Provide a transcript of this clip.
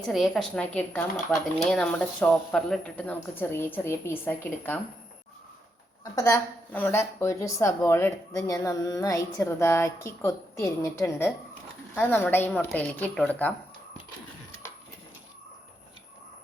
ചെറിയ കഷ്ണാക്കി എടുക്കാം. അപ്പോൾ അതിനെ നമ്മുടെ ചോപ്പറിലിട്ടിട്ട് നമുക്ക് ചെറിയ ചെറിയ പീസാക്കി എടുക്കാം. അപ്പോൾ ദാ നമ്മുടെ ഒരു സബോള എടുത്തത് ഞാൻ നന്നായി ചെറുതാക്കി കൊത്തി അരിഞ്ഞിട്ടുണ്ട്. അത് നമ്മുടെ ഈ മുട്ടയിലേക്ക് ഇട്ട് കൊടുക്കാം.